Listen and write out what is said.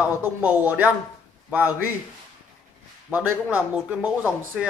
Ở tông màu đen và ghi. Và đây cũng là một cái mẫu dòng xe.